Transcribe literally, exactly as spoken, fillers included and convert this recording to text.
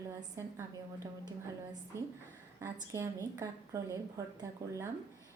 আছেন। আমিও মোটামুটি ভালো আছি। আজকে আমি কাঁকরোলের ভর্তা করলাম।